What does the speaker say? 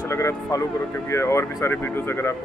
अच्छा लग रहा है तो फॉलो करो, क्योंकि और भी सारे वीडियोस अगर आपको।